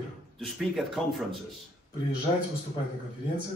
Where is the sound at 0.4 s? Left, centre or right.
Centre.